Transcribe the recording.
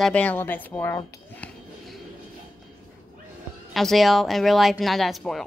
I've been a little bit spoiled. I'm in real life, not that spoiled.